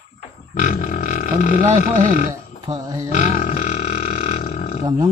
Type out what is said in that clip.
Phalbi lai kho hin le, pha hi a. Gam jong.